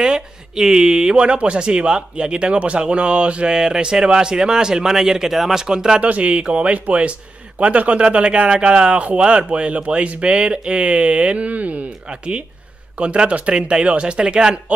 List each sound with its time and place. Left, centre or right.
0.0 s speech: centre; by 3.4 s right
3.4 s speech: centre
6.0 s speech: right